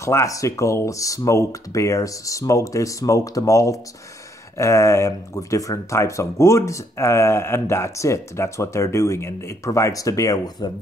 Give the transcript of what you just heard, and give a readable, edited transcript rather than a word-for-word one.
Classical smoked beers. They smoke the malt with different types of wood, and that's it. That's what they're doing, and it provides the beer with a